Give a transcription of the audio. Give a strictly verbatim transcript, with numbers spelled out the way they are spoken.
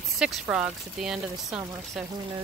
Six frogs at the end of the summer, so who knows.